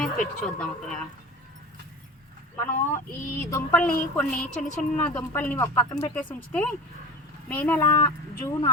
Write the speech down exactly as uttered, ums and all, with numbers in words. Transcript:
పెట్టి చూద్దాం. ఒక మనం ఈ దుంపల్ని, కొన్ని చిన్న చిన్న దుంపల్ని ఒక పక్కన పెట్టేసి ఉంచితే మే నెల, జూన్.